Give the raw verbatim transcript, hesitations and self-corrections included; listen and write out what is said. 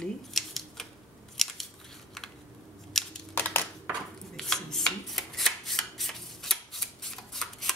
Avec celle-ci.